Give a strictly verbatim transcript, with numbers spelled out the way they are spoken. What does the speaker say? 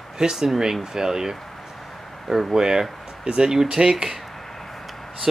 Piston ring failure or wear is that you would take